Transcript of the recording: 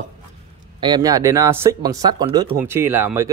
Anh em nha, đến xích bằng sắt còn đứt, huống chi là mấy cái.